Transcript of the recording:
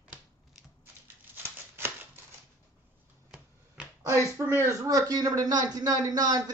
Ice Premier's rookie number to 1999 for